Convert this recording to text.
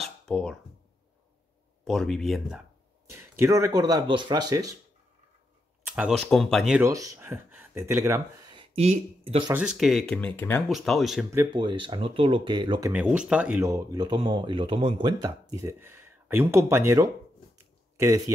Por vivienda. Quiero recordar dos frases a dos compañeros de Telegram y dos frases que me han gustado y siempre pues anoto lo que me gusta y lo tomo en cuenta. Dice, hay un compañero que decía: